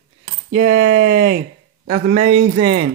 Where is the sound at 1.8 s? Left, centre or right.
Centre.